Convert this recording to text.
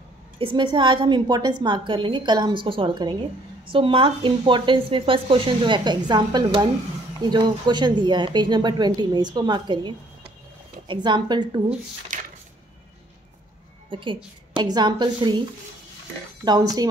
इसमें से आज हम इंपॉर्टेंस मार्क कर लेंगे, कल हम इसको सॉल्व करेंगे। So mark importance में फर्स्ट क्वेश्चन जो है आपका एग्जाम्पल 1, ये जो क्वेश्चन दिया है पेज नंबर 20 में, इसको मार्क करिए। Example 2, okay, example 3, downstream.